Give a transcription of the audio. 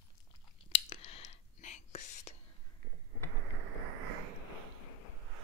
Next.